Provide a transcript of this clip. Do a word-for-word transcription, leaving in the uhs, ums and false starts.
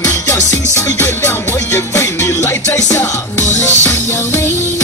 你要星星和月亮，我也为你来摘下。我想要为。